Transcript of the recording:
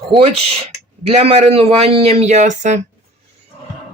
Хоч для маринування м'яса.